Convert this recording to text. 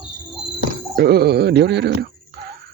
เออ เดี๋ยว เดี๋ยว เดี๋ยว